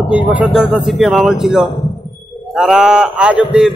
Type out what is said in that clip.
30 বছর ধরে তো সিপিএম আমল ছিল, তারা আজ অব্দি।